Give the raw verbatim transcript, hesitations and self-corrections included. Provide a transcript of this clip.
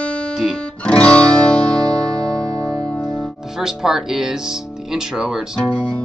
D. The first part is the intro where it's.